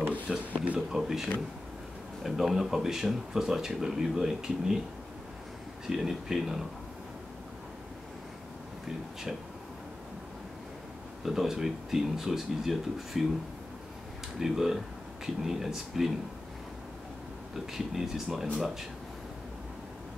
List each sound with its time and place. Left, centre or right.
0.3 s speech: centre
0.7 s a sound: centre
2.2 s speech: centre
5.9 s speech: centre
11.2 s speech: centre
14.4 s speech: centre
17.7 s speech: centre